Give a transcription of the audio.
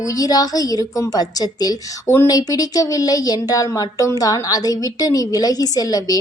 உயிராக இருக்கும் பட்சத்தில் உன்னை பிடிக்கவில்லை என்றால் மட்டும்தான் அதை விட்டு நீ விலகி செல்ல.